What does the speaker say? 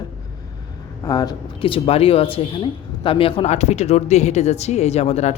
আর কিছু বাড়িও আছে এখানে। তা আমি এখন 8 ফিটের রোড দিয়ে হেঁটে যাচ্ছি। এই যে আমাদের 8।